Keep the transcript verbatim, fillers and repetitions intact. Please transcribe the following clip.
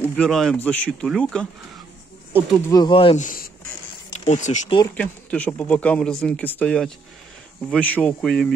Убираємо защиту люка, отодвигаємо оці шторки, ті, що по бокам резинки стоять, вищолкуємо.